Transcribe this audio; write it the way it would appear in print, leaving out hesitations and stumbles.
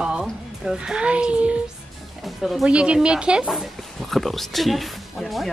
All goes behind his ears. Okay. So will you give me a kiss? Look at those teeth. One more?